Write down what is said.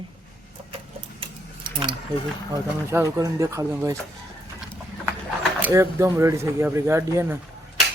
હા, થઈ ગયું. હવે તમને ચાલુ કરીને દેખાડ દઉં ગાઈસ. એકદમ રેડી થઈ ગઈ આપણી ગાડી છે ને.